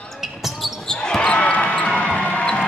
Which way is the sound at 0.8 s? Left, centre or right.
Centre.